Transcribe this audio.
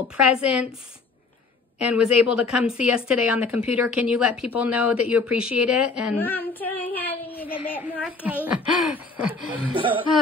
Presents and was able to come see us today on the computer. Can you let people know that you appreciate it? And Mom, can I have a little bit more cake?